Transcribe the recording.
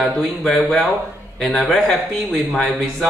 Are doing very well, and I'm very happy with my result.